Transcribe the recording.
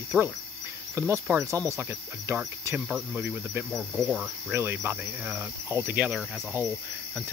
Thriller. For the most part, it's almost like a dark Tim Burton movie with a bit more gore, really, by the altogether as a whole, until